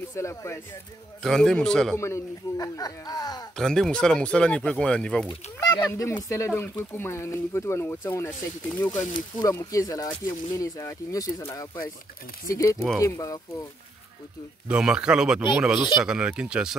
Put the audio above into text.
Mosala pasi. 32 mosala. Ekoma na niveau oyo. 32 mosala, mosala nini mpo ekoma na niveau boye? 32 mosala, donc mpo ekoma na niveau to bana kotiango na saki, tonyoka mifulu ya moke ezalaka te, ya monene ezalaka te, nyonso ezalaka pasi, seke tokembaka fort. Donc makala oyo bato bamona bazosakana na Kinshasa.